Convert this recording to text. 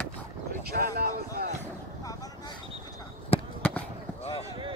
باریکلا ابوالفضل.